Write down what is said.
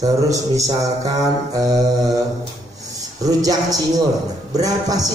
Terus misalkan rujak cingur. Berapa sih?